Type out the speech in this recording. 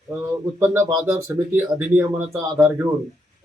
उत्पन्न बाजार समिती अधिनियमाचा आधार घेऊन.